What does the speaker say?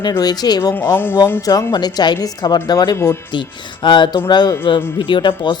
রয়েছে এবং অং বং চং মানে চাইনিজ খাবার দাবারে ভর্তি। তোমরা ভিডিওটা পজ।